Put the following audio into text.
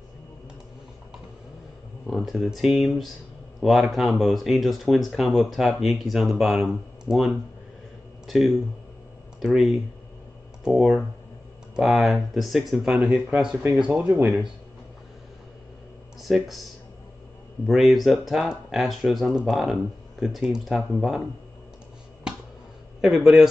On to the teams. A lot of combos. Angels, Twins combo up top, Yankees on the bottom. 1, 2, 3, 4, 5. The sixth and final hit. Cross your fingers, hold your winners. 6. Braves up top, Astros on the bottom. Good teams top and bottom. Everybody else.